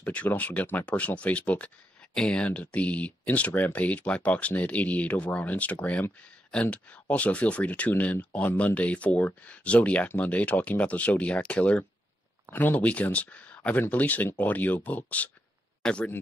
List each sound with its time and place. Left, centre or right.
0.0 s speech: centre